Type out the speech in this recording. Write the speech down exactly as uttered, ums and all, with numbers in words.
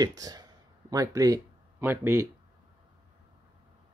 It might be, might be.